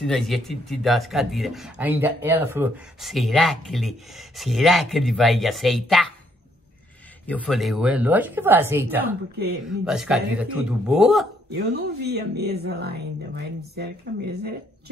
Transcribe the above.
Nós ia te dar as cadeiras. Ainda ela falou, será que ele vai aceitar? Eu falei, ué, lógico que vai aceitar. Não, porque me as cadeiras tudo boa. Eu não vi a mesa lá ainda, mas me disseram que a mesa é.